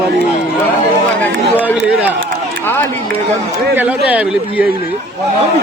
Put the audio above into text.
သွားပြီလေဒါ အာလီလေက ကဲတော့တဲ့ပြီလေပြီးရပြီလေ။